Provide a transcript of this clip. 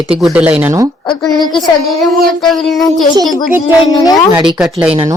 గుడ్డలైనను, అతనికి శరీరములో తగిలిన చేతి గుడ్డలైనను, నడికట్లైనను.